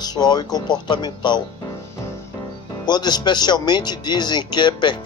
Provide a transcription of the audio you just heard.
Pessoal e comportamental. Quando especialmente dizem que é